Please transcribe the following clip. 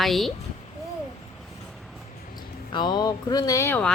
Y? 응. 어, 그러네.